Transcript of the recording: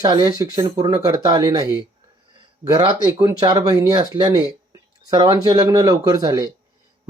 शालेय शिक्षण पूर्ण करता आले नाही. घरात एकूण चार बहिणी असल्याने सर्वांचे लग्न लवकर झाले.